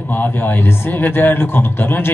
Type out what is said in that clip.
Mavi ailesi ve değerli konuklar. Önce